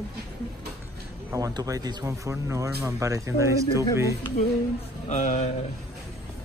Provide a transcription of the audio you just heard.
I want to buy this one for Norman, but I think that is too big.